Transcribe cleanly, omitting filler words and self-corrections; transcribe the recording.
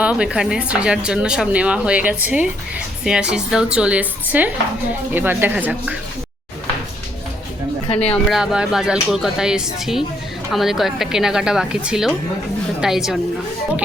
সব এখানে সৃজার জন্য সব নেওয়া হয়ে গেছে। স্নেহাশিসদাও চলে এসছে, এবার দেখা যাক। এখানে আমরা আবার বাজার কলকাতায় এসেছি, আমাদের কয়েকটা কেনাকাটা বাকি ছিল, তো তাই জন্য।